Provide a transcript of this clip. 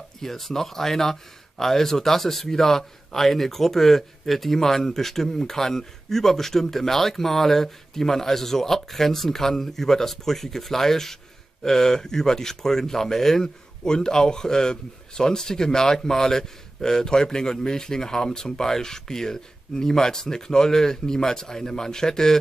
Hier ist noch einer. Also das ist wieder eine Gruppe, die man bestimmen kann über bestimmte Merkmale, die man also so abgrenzen kann über das brüchige Fleisch, über die spröden Lamellen und auch sonstige Merkmale. Täublinge und Milchlinge haben zum Beispiel niemals eine Knolle, niemals eine Manschette.